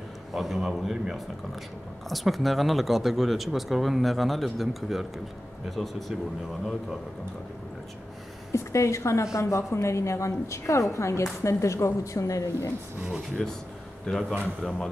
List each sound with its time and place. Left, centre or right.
0.3 s speech: centre
8.5 s a woman's voice: left
13.4 s a man's voice: centre